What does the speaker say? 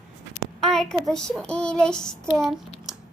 Arkadaşım iyileşti.